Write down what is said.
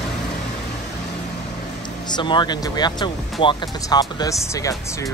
So Morgan, do we have to walk at the top of this to get to